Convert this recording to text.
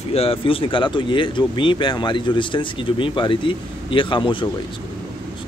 Fuse निकाला तो ये जो बीप है हमारी, जो रेजिस्टेंस की जो बीप आ रही थी, ये खामोश हो गई। इसको।